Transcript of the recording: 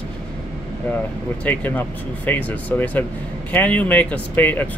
We're taking up two phases. So they said, can you make a